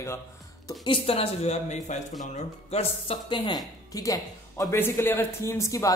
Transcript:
तो इस तरह से जो है आप मेरी फाइल्स को डाउनलोड कर सकते हैं, ठीक है। और बेसिकली अगर थीम्स की बात